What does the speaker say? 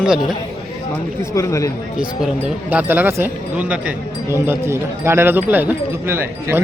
झाली का? मागणी 30 पर्यंत झालेली. 30पर्यंत का? दाताला कसं आहे? दोन दाते. दोन दाती आहे का? गाड्याला झोपला आहे का? झोपलेला आहे.